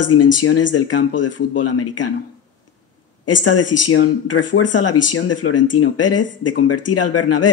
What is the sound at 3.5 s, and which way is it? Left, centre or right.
Speech, left.